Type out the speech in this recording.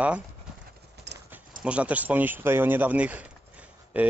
Można też wspomnieć tutaj o niedawnych